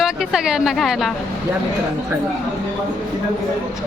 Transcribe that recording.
बाकी सगळ्यांना खायला. या मित्रांनो खायला.